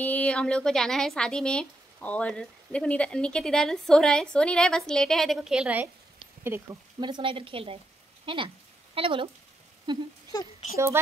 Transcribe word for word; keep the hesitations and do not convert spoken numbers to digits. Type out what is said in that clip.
हम लोग को जाना है शादी में। और देखो निकेत इधर सो रहा है, सो नहीं रहा है, बस लेटे है, देखो खेल रहा है। ये देखो मेरा सोना इधर खेल रहा है, है ना? हेलो बोलो। तो बस।